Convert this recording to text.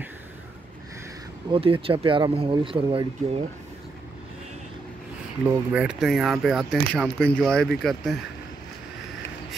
बहुत ही अच्छा प्यारा माहौल प्रोवाइड किया हुआ है। लोग बैठते हैं यहाँ पे, आते हैं शाम को, एंजॉय भी करते हैं।